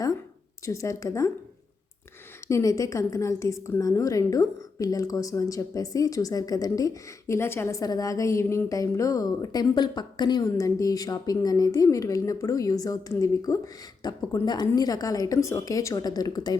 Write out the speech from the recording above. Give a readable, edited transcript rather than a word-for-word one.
చూసారు కదా, నేనైతే కంకణాలు తీసుకున్నాను రెండు పిల్లల కోసం అని చెప్పేసి. చూసారు కదండి, ఇలా చాలా సరదాగా ఈవినింగ్ టైంలో టెంపుల్ పక్కనే ఉందండి ఈ షాపింగ్ అనేది. మీరు వెళ్ళినప్పుడు యూజ్ అవుతుంది మీకు తప్పకుండా. అన్ని రకాల ఐటమ్స్ ఒకే చోట దొరుకుతాయి.